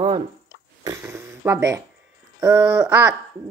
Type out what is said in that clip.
Vabbè. Ah,